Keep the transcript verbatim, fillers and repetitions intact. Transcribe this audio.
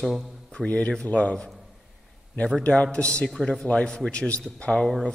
Creative love. Never doubt the secret of life, which is the power of